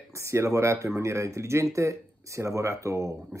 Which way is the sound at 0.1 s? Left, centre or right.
Right.